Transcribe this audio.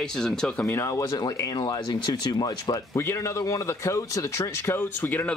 Faces and took them. You know, I wasn't like analyzing too much, but we get another one of the coats, of the trench coats. We get another